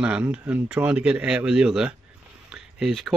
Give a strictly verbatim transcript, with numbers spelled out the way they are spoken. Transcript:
Hand and trying to get it out with the other is quite.